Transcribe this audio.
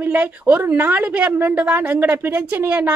இல்லை. ஒரு 4 பேர் நின்றுதான் எங்கட பிரச்சனையை.